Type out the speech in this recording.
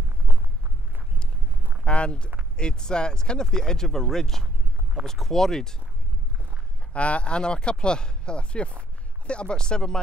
And it's kind of the edge of a ridge that was quarried. And I'm a couple of, I think I'm about 7 miles.